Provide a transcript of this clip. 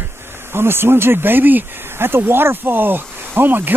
On the swim jig, baby, at the waterfall. Oh my God.